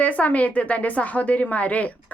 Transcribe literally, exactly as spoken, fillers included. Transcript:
അതേ സമയത്ത് തന്റെ സഹോദരിമാരെ.